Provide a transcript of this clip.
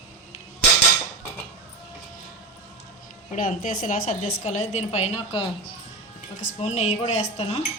ఇప్పుడు అంతేసి ఇలా సర్దేసుకోవాలి. దీనిపైన ఒక స్పూన్ నెయ్యి కూడా వేస్తాను.